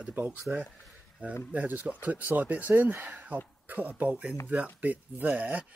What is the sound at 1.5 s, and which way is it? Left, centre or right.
Speech, right.